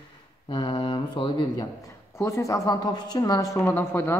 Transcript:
Misoli berilgan. Kosinus alfani topish uchun mana shu formuladan foydalanib.